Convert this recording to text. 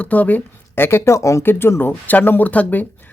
করতে হবে। এক একটা অঙ্কের জন্য 4 নম্বর থাকবে।